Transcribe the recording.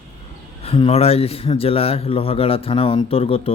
নড়াইল জেলা লোহাগাড়া থানা অন্তর্গত।